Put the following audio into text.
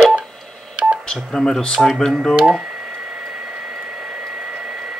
Přepneme do sidebandu.